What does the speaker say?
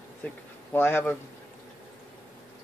It's like, well, I have a.